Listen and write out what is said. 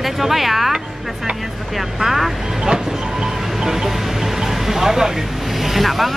Kita coba ya rasanya seperti apa. Enak banget.